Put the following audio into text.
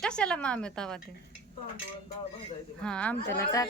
कशाला मामे तवा ते? तांदूळ आणि डाळ भाजायची. हा, आमच्याला टाक.